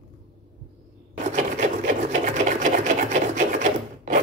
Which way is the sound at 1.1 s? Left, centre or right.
Right.